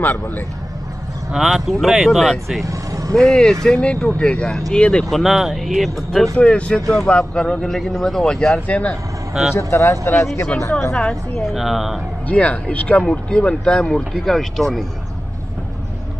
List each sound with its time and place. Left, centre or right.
0.0 s speech: left
1.3 s speech: centre
2.6 s vehicle: right
3.2 s speech: centre
5.1 s speech: centre
6.3 s speech: centre
8.6 s speech: left
9.3 s speech: centre
9.6 s speech: left
11.0 s speech: centre
11.4 s speech: centre
12.3 s speech: left; by 14.9 s centre